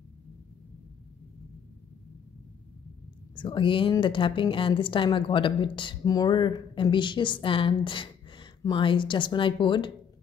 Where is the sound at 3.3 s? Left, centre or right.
Centre.